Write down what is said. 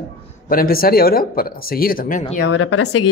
Para empezar y ahora para seguir también, ¿no? Y ahora para seguir.